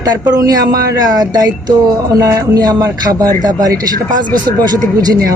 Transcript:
তারপর উনি আমার দায়িত্ব, উনি আমার খাবার দাবার এটা সেটা 5 বছর বয়স হতে বুঝিনি।